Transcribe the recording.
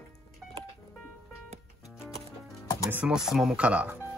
メスモスモモカラー。